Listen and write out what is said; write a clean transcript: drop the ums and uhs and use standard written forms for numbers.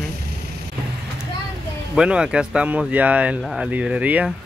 Bueno, acá estamos ya en la librería.